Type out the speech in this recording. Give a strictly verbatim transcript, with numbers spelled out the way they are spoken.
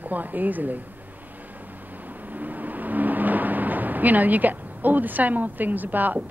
Quite easily. You know, you get all the same old things about.